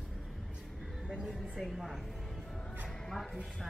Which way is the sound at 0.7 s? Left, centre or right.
Centre.